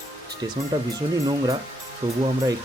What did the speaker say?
স্টেশনটা ভীষণই নোংরা, তবুও আমরা।